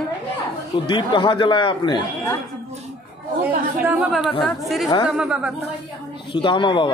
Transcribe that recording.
तो दीप कहाँ जलाया आपने? सुदामा बाबा था, श्री सुदामा बाबा था। सुदामा बाबा।